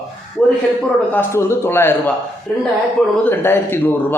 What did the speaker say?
ஒரு ஹெல்ப்பரோட காஸ்ட் வந்து 900 ரூபா. ரெண்டு ஆட் பண்ணும்போது 2100 ரூபா.